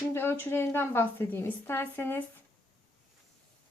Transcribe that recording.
Şimdi ölçülerinden bahsedeyim isterseniz.